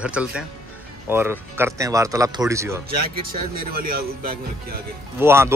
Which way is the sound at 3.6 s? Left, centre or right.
Right.